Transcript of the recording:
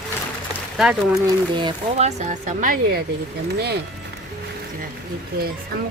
가져오는데 뽑아서 말려야 되기 때문에 자, 이렇게.